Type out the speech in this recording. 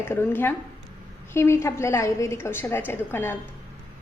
करून घ्या. हे मीठ आपल्याला आयुर्वेदिक औषधाच्या दुकानात.